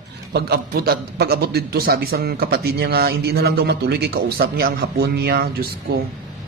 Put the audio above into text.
Pag-abot dito, sabi sang kapatid niya nga hindi na lang daw matuloy kay kausap niya ang Hapon niya. Diyos ko.